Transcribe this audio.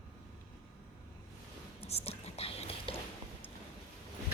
Stuck na tayo dito.